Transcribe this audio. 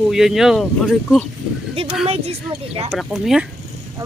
Kuya niya, aray ko. Di ba may juice mo dida? Para ko niya.